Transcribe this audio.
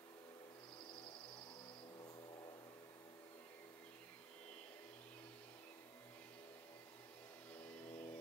(no speech)